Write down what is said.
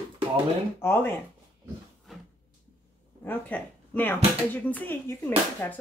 All in? All in. Okay. Now, as you can see, you can make your types